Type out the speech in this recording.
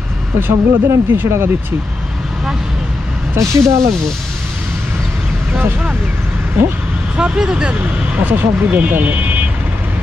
তাহলে সবগুলো দেন, আমি 300 টাকা দিচ্ছি। 400 দেওয়া লাগবো। হ্যাঁ সবই তো দিয়ে দেবেন। আচ্ছা সব দিবেন তাহলে।